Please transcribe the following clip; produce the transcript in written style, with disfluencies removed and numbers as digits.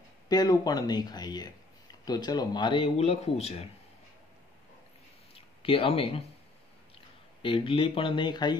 પેલું પણ નહીં ખાઈએ. તો ચલો, મારે એવું લખવું છે કે અમે ઇડલી પણ નહીં ખાઈએ.